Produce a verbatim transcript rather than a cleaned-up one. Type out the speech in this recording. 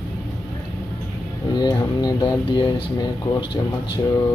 ये हमने डाल दिया इसमें एक और चम्मच।